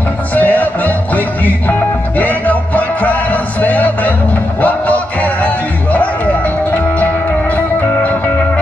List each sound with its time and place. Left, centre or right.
0.3 s music: left